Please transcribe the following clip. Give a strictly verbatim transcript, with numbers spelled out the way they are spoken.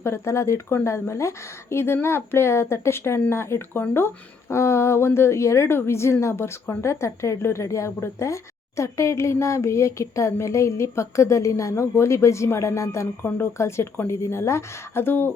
ಬರುತ್ತಲ್ಲ, ಅದು ಇಟ್ಕೊಂಡಾದಮೇಲೆ ಇದನ್ನು ಪ್ಲೇ ತಟ್ಟೆ ಸ್ಟ್ಯಾಂಡನ್ನ ಇಟ್ಕೊಂಡು ಒಂದು ಎರಡು ವಿಜಿಲ್ನ ಬರ್ಸ್ಕೊಂಡ್ರೆ ತಟ್ಟೆ ಇಡ್ಲಿ ರೆಡಿ ಆಗಿಬಿಡುತ್ತೆ. ತಟ್ಟೆ ಇಡ್ಲಿನ ಬೇಯೋಕ್ಕಿಟ್ಟಾದಮೇಲೆ ಇಲ್ಲಿ ಪಕ್ಕದಲ್ಲಿ ನಾನು ಗೋಲಿ ಬಜ್ಜಿ ಮಾಡೋಣ ಅಂತ ಅಂದ್ಕೊಂಡು ಕಲಸಿಟ್ಕೊಂಡಿದ್ದೀನಲ್ಲ, ಅದು.